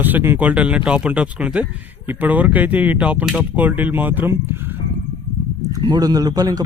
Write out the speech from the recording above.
First quality top and tops కొనితే ఇప్పటివరకు అయితే ఈ top and top క్వాలిటీలు మాత్రం 300 రూపాయలు ఇంకా.